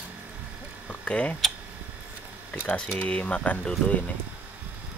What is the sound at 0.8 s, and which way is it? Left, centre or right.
Speech, left.